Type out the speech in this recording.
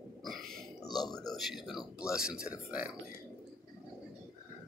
I love her though. She's been a blessing to the family.